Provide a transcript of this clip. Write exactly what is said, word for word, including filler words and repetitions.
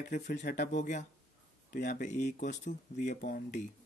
Electric field setup हो गया, तो यहाँ पे E equals to V upon d।